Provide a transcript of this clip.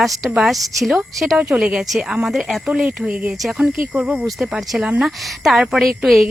Last বাস ছিল সেটাও চলে গেছে। আমাদের এত লেট হয়ে গিয়েছে, এখন কি করব বুঝতে পারছিলাম না। তারপরে একটু।